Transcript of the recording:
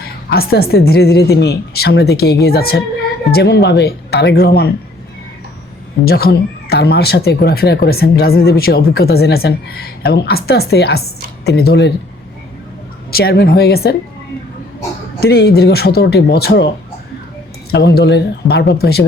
আস্তে আস্তে ধীরে ধীরে তিনি সামনের দিকে এগিয়ে যাচ্ছেন। যেমনভাবে তারেক রহমান যখন তার মার সাথে ঘোরাফেরা করেছেন, রাজনীতি বিষয়ে অভিজ্ঞতা জেনেছেন এবং আস্তে আস্তে আজ তিনি দলের চেয়ারম্যান হয়ে গেছেন। তিনি দীর্ঘ 17টি বছরও এবং দলের ভারপ্রাপ্ত হিসেবে।